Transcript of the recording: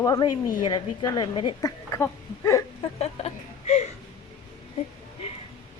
ว่าไม่มีอะไรพี่ก็เลยไม่ได้ตั้งกล้อง